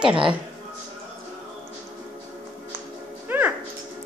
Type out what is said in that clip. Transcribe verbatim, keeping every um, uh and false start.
Hè?